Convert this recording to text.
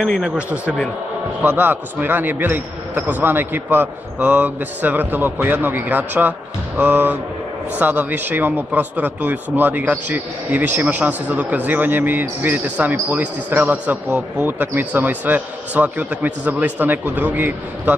Nego što ste bili. Pa da, ako smo i ranije bili takozvana ekipa gde se sve vrtelo oko jednog igrača, sada više imamo prostora, tu su mladi igrači i više ima šanse za dokazivanjem i vidite sami po listi strelaca, po utakmicama i sve, svake utakmice zablista neko drugi, tako.